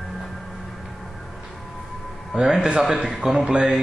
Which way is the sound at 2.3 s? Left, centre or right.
Centre.